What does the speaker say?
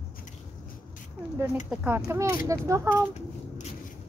Underneath the car. Come here, let's go home.